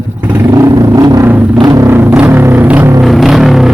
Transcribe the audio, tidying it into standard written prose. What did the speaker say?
(no speech)